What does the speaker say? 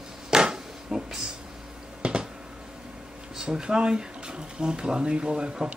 Oops. So if I want to put that needle away properly.